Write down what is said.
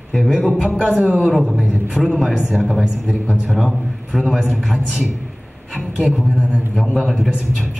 예, 외국 팝 가수로 가면 이제 브루노 마르스, 아까 말씀드린 것처럼 브루노 마르스랑 같이 함께 공연하는 영광을 누렸으면 참.